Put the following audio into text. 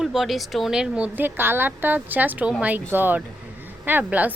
Body স্টোনের মধ্যে কালারটা জাস্ট ও মাই গড। হ্যাঁ, ব্লাউজ।